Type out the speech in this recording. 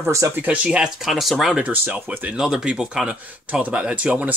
Herself because she has kind of surrounded herself with it. And other people have kind of talked about that too. I want to